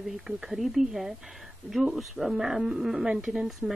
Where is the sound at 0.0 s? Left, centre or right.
Centre.